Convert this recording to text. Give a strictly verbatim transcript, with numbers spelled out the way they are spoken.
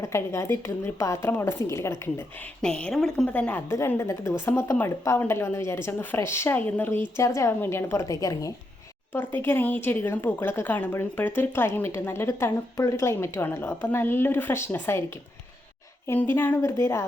കഴുകാതെ ഇട്ടിരുന്നൊരു പാത്രം അവിടെ സിങ്കിൽ കിടക്കുന്നുണ്ട്. നേരം വെളുക്കുമ്പോൾ തന്നെ അത് കണ്ട് ഇന്നത്തെ ദിവസം മൊത്തം മടുപ്പാവണ്ടല്ലോ എന്ന് വിചാരിച്ച് ഒന്ന് ഫ്രഷായി ഒന്ന് റീചാർജ് ആവാൻ വേണ്ടിയാണ് പുറത്തേക്ക് ഇറങ്ങിയത്. പുറത്തേക്ക് ഇറങ്ങി ചെടികളും പൂക്കളൊക്കെ കാണുമ്പോഴും ഇപ്പോഴത്തെ ഒരു ക്ലൈമറ്റ് നല്ലൊരു തണുപ്പുള്ളൊരു ക്ലൈമറ്റും ആണല്ലോ, അപ്പോൾ നല്ലൊരു ഫ്രഷ്നെസ് ആയിരിക്കും. എന്തിനാണ് വെറുതെ രാവിലെ